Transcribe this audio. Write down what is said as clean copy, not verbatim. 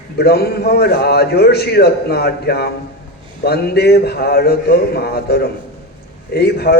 ব্রহ্ম রাজর্ষি রত্নাঢ্যাম বন্দে ভারত মাতরম। এই ভারত।